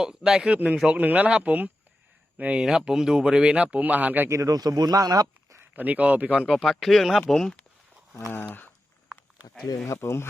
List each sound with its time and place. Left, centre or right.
0.0 s speech: centre
2.6 s speech: centre; by 4.3 s right
4.3 s speech: right
5.7 s speech: right
6.5 s speech: centre
8.4 s speech: left
9.8 s speech: left